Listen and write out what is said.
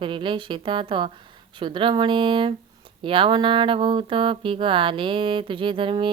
करिले शेतात. शूद्र म्हणे यावनाड बहुत पीक आले तुझे धर्मे.